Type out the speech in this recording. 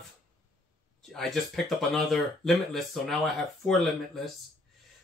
I just picked up another Limitless, so now I have 4 Limitless.